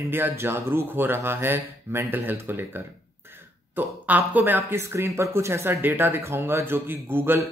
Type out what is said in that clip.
India जागरूक हो रहा है मेंटल हेल्थ को लेकर। तो आपको मैं आपकी स्क्रीन पर कुछ ऐसा डेटा दिखाऊंगा जो कि गूगल